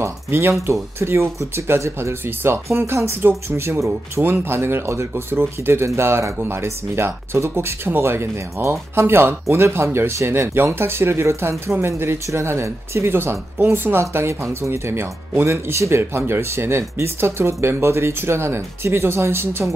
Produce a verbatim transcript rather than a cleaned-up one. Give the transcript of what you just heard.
민영또 트리오 굿즈까지 받을 수 있어 홈캉스족 중심으로 좋은 반응을 얻을 것으로 기대된다라고 말했습니다. 저도 꼭 시켜 먹어야겠네요. 한편 오늘 밤 열 시에는 영탁씨를 비롯한 트롯맨들이 출연하는 티비조선 뽕숭아학당이 방송이 되며 오는 이십 일 밤 열 시에는 미스터트롯 멤버들이 출연하는 티비조선 신청곡